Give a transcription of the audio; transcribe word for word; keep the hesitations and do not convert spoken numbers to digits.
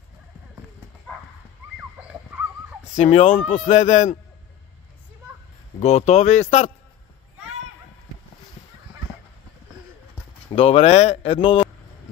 Симеон последен. Готови, старт! Добре, едно.